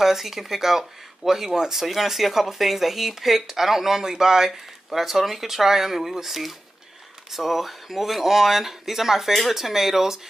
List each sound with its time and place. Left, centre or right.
0.0 s speech: centre